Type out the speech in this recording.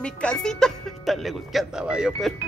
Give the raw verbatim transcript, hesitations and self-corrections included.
Mi casita. Tan lejos que andaba yo, pero...